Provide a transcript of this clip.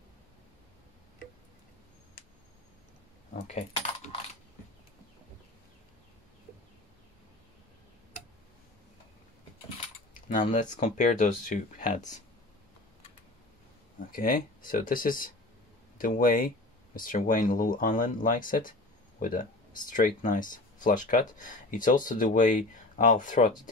Okay. Now let's compare those two heads. Okay, so this is the way Mr. Wayne Lewallen likes it, with a straight, nice flush cut. It's also the way Al Throt